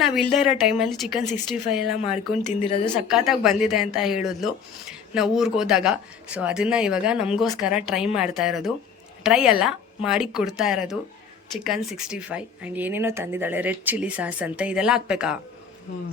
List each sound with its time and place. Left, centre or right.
0.0 s speech: centre
2.6 s a woman's voice: centre
3.1 s speech: centre